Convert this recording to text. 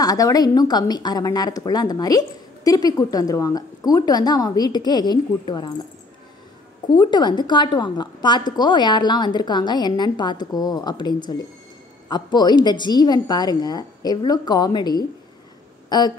அதை விட இன்னும் கம்மி, அரை மணி நேரத்துக்குள்ளே அந்த மாதிரி திருப்பி கூட்டு வந்துடுவாங்க. கூட்டு வந்து அவன் வீட்டுக்கே எகைன் கூட்டு வராங்க. கூட்டு வந்து காட்டுவாங்களாம், பார்த்துக்கோ யாரெல்லாம் வந்திருக்காங்க என்னன்னு பார்த்துக்கோ அப்படின்னு சொல்லி. அப்போது இந்த ஜீவன் பாருங்க எவ்வளோ காமெடி.